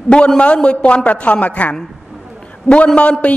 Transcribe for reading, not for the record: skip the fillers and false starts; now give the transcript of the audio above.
41000 ព្រះធម្មខណ្ឌ 42000។